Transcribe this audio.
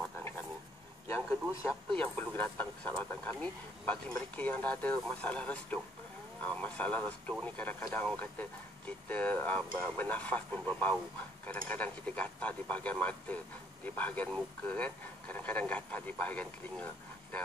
Rawatan kami. Yang kedua, siapa yang perlu datang ke pusat rawatan kami? Bagi mereka yang dah ada masalah resdung. Masalah resdung ni kadang-kadang orang kata kita bernafas pun berbau. Kadang-kadang kita gatal di bahagian mata, di bahagian muka kan. Kadang-kadang gatal di bahagian telinga. Dan